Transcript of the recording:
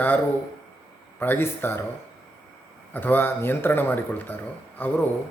ಯಾರು ಪಳಗಿಸ್ತಾರೋ ಅಥವಾ ನಿಯಂತ್ರಣ ಮಾಡಿಕೊಳ್ತಾರೋ ಅವರು.